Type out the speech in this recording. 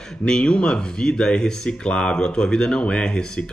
Nenhuma vida é reciclável, a tua vida não é reciclável.